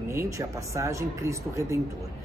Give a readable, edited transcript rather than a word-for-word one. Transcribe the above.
A passagem Cristo Redentor.